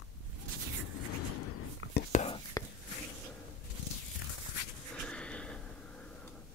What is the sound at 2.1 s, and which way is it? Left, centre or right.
Whispering, left.